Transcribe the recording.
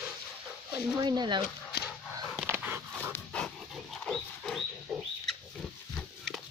One more na lang.